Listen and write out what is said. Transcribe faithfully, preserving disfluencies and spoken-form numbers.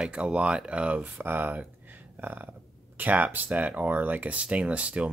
Like a lot of uh, uh, caps that are like a stainless steel.